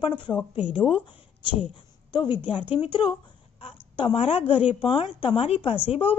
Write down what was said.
પણ ફ્રોક પહેર્યું છે. તો વિદ્યાર્થી મિત્રો, તમારા ઘરે પણ તમારી પાસે બહુ.